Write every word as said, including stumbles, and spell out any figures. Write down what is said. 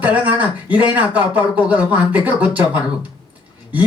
తెలంగాణ ఇదైనా కాపాడుకోగలమా అని దగ్గరకు వచ్చాం మనం. ఈ.